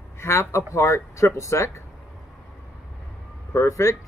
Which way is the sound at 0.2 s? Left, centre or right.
Left.